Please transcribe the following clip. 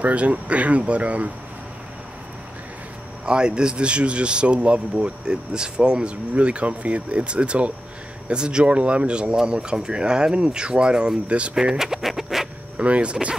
Version, but this shoe is just so lovable. This foam is really comfy. It's a Jordan 11, just a lot more comfier. And I haven't tried on this pair. I don't know if you guys can see.